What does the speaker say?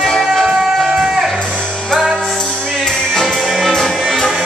That's me.